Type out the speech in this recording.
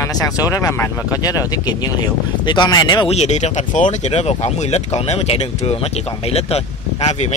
Nó sang số rất là mạnh và có chế độ tiết kiệm nhiên liệu. Thì con này nếu mà quý vị đi trong thành phố nó chỉ rơi vào khoảng 10 lít, còn nếu mà chạy đường trường nó chỉ còn 7 lít thôi. Vì máy.